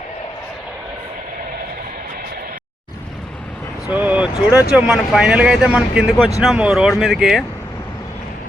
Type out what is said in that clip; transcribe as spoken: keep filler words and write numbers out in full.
So చూడొచ్చు, మనం ఫైనల్గా అయితే మనం కిందకి వచ్చినాము రోడ్ మీదకి.